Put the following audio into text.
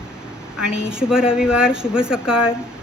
आणि शुभ रविवार, शुभ सकाळ.